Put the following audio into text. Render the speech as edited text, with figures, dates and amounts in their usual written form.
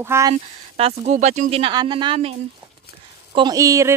Tapos gubat yung dinaanan namin. Kung i